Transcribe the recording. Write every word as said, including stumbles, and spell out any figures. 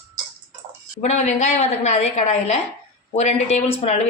இப்போ நம்ம வெங்காயம் வதக்கின அதே கடாயில் ஒரு ரெண்டு டேபிள் ஸ்பூன் அளவு.